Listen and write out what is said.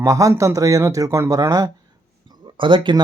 ಮಹಾನ್ ತಂತ್ರ ಏನು ತಿಳ್ಕೊಂಡು ಬರೋಣ. ಅದಕ್ಕಿಂತ.